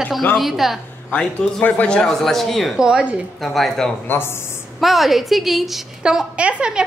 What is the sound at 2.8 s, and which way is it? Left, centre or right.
Speech, centre.